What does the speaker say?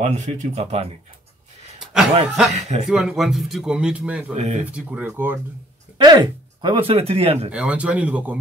150 ukapanic. Right. Si 150 commitment, 150 kurecord. Kwa hivyo tuseme 300. Eh, 120 ilikuwa.